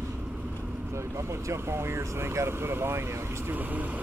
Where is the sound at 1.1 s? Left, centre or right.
Right.